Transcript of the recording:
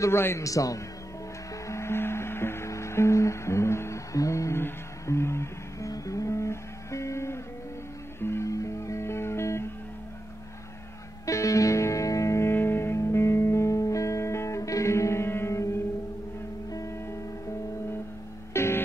The Rain Song.